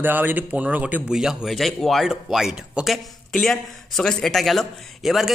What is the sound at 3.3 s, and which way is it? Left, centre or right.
Speech, centre.